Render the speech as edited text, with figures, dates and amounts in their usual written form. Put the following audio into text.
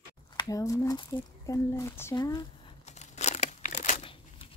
เรามาเก็บกันเลยจ้า